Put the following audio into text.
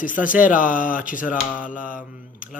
Stasera ci sarà la